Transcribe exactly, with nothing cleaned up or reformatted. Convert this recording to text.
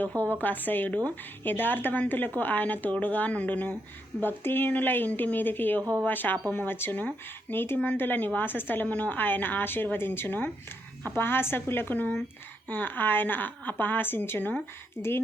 యెహోవాకు అసహ్యుడు, యథార్థవంతులకు ఆయన తోడుగా నుండును. భక్తిహీనుల ఇంటి మీదికి యెహోవా శాపము వచ్చును, నీతిమంతుల నివాస స్థలమును ఆయన ఆశీర్వదించును. అపహాసకులను ఆయన అపహసించును. దీనుల.